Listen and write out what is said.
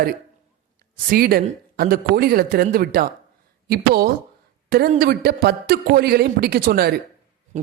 சீடன் அந்த கோழிகளை திறந்து விட்டான். இப்போ திறந்து விட்ட 10 கோழிகளையும் பிடிக்க சொன்னாரு.